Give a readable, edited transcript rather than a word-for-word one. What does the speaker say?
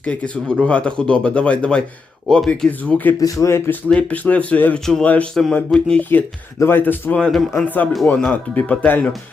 Якась рогата худоба. Давай, давай. Оп, якісь звуки пішли, пішли, пішли, все, я відчуваю, що це майбутній хіт. Давайте створимо ансамбль. О, на тобі пательню.